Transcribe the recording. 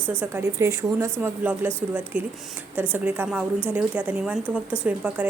सकाळी फ्रेश होऊनच मग ब्लॉगला सुरुवात केली. तर सगळे कामं आवरून झाले होते. आता निवांत फक्त स्वयंपाक करायचा.